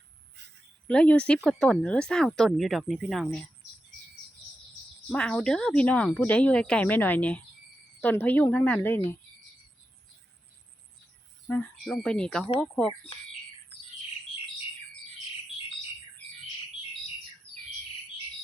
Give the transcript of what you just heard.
เหลืออยู่ 10 กว่าต้นหรือ 20 ต้นอยู่ดอกนี่พี่น้องเนี่ย มาเอาเด้อพี่น้อง ผู้ใดอยู่ใกล้ๆ แม่หน่อยเนี่ย ต้นพะยูงทั้งนั้นเลยนี่ ลงไปนี่ก็ฮกฮก